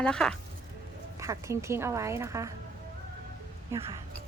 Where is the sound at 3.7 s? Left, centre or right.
Centre.